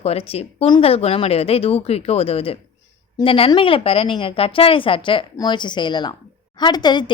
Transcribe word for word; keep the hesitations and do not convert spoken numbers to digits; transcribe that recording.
குறைச்சி புண்கள் குணமடைவதை இது ஊக்குவிக்க உதவுது. இந்த நன்மைகளை பெற நீங்கள் கற்றாழை சாற்றை முயற்சி செய்யலாம். அடுத்தது.